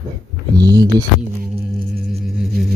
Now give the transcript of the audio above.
안녕히 계세요.